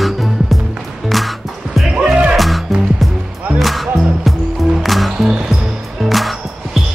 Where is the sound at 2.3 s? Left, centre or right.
Centre.